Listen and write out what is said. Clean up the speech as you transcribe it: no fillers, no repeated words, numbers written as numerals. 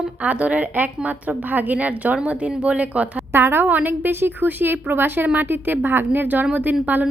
আদরের একমাত্র ভাগিনার জন্মদিন বলে কথা। তারাও অনেক বেশি খুশি এই প্রবাসের মাটিতে ভাগ্নের জন্মদিন পালন।